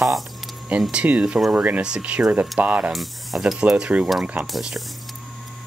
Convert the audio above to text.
Top and 2 for where we're going to secure the bottom of the FlowThru worm composter.